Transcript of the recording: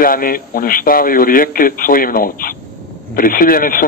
Uništavaju rijeke svojim novcem. Prisiljeni su.